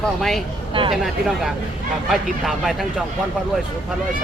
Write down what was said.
เข้าไหมเพราะฉะนั้นพี่น้องก็คอยติดตามไปทั้งช่องพรพระรวยสุพระรวย